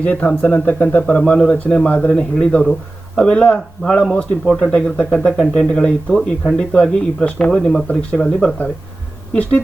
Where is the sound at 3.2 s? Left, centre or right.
Centre.